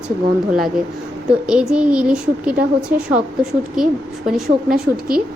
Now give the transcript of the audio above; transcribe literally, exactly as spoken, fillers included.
গন্ধ লাগে। তো এই যে ইলিশ শুটকিটা হচ্ছে শক্ত শুটকি, মানে শুকনা শুটকি।